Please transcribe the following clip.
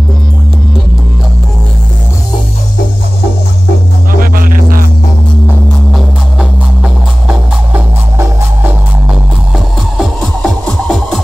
Sampai balai desa.